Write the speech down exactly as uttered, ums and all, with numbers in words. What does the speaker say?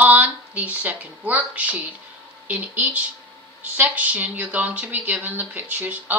On the second worksheet, in each section, you're going to be given the pictures of